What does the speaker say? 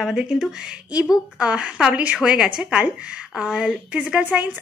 আমাদের কিন্তু ebook publish হয়ে গেছে কাল। Physical science.